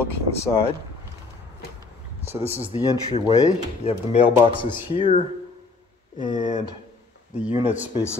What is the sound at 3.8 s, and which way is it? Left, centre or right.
Speech, centre.